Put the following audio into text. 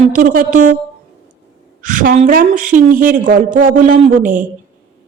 অন্তর্গত সংগ্রাম সিংহের গল্প অবলম্বনে।